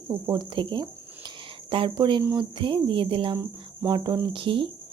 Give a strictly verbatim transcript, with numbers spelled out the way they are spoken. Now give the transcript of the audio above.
উপর থেকে। তারপর এর মধ্যে দিয়ে দিলাম মটন ঘি।